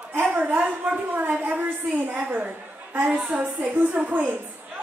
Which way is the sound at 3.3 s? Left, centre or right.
Right.